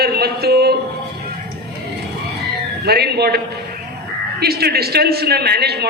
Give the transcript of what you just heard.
ಮತ್ತು marine border, ಇಷ್ಟು ಡಿಸ್ಟೆನ್ಸ್ನ manage.